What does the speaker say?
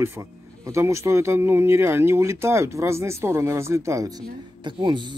Потому что это, ну, нереально. Они улетают, в разные стороны разлетаются. Да. Так вон,